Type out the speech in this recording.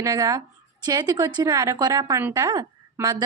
వినగా చేతికొచ్చిన అరకొర పంట మద్దతు.